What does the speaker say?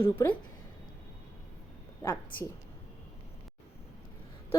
উপরে রাখছি। তো।